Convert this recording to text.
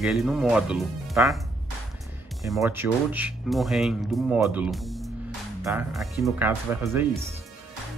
Ele no módulo, tá? Remote out no REM do módulo, tá? Aqui no caso você vai fazer isso.